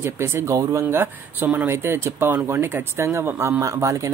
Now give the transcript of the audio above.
చెప్పేసి గౌరవంగా సో మనం అయితే చెప్పామనుకోండి, ఖచ్చితంగా వాళ్ళకి.